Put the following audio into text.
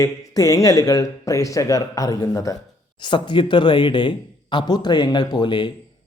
തേങ്ങലുകൾ പ്രേക്ഷകർ അറിയുന്നത്. സത്യജിത്ത് റേയുടെ അപുത്രയങ്ങൾ പോലെ.